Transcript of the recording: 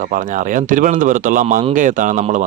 പറഞ്ഞാൽ അറിയാം. തിരുവനന്തപുരത്തുള്ള മങ്കയത്താണ് നമ്മൾ.